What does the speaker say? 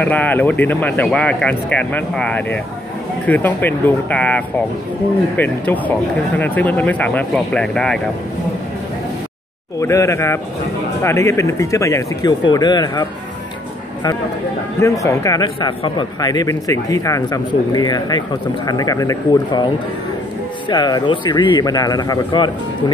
ราหรือว่าดินน้ำมันแต่ว่าการสแกนม่านตาเนี่ย คือต้องเป็นดวงตาของผู้เป็นเจ้าของเครื่องเท่านั้นซึ่งมันไม่สามารถปลอมแปลงได้ครับ โฟลเดอร์นะครับ อันนี้ก็เป็นฟีเจอร์ใหม่อย่าง Secure Folder นะครับ เรื่องของการรักษาความปลอดภัยนี่เป็นสิ่งที่ทางซัมซุงเนี่ยให้ความสำคัญนะครับในตระกูลของNote Series มานานแล้วนะครับแล้วก็ตรง